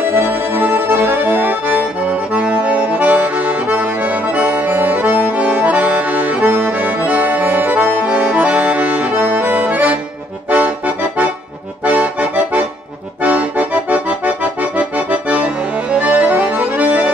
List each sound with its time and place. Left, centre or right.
0.3 s accordion: right
11.8 s accordion: centre